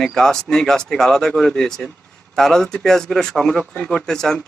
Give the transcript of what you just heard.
গাছ নেই, গাছ থেকে আলাদা করে দিয়েছেন, তারা যদি পেঁয়াজগুলো সংরক্ষণ করতে চান।